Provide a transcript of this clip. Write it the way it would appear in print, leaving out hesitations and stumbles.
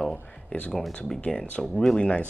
is going to begin. So really nice.